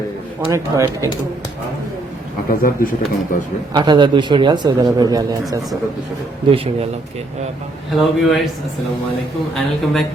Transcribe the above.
অনেক ওয়েট কিন্তু। 8,200 টাকা মতো আসবে। 8,200 রিয়াল, সৌদি আরবের রিয়ালে। আচ্ছা, 200 রিয়াল, ওকে। হ্যালো ভিউয়ার্স, আসসালামু আলাইকুম and welcome back.